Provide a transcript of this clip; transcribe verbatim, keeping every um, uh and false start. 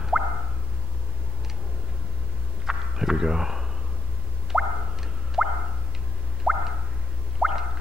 Here we go.